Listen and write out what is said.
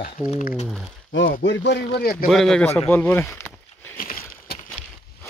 بری، بری، بری، یک دفعه بریم، یک دفعه بال بریم.